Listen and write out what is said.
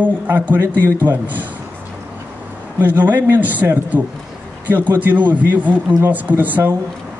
Há 48 anos. Mas não é menos certo que ele continua vivo no nosso coração.